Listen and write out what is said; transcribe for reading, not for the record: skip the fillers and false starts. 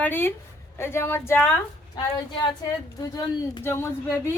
বাড়ির এই যে আমার যা, আর ওই যে আছে দুজন যমজ বেবি।